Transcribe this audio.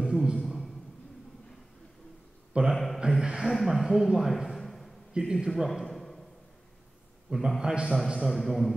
Methuselah. But I had my whole life get interrupted when my eyesight started going away.